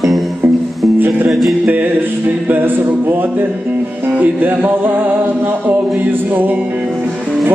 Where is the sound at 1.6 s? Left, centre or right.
Right.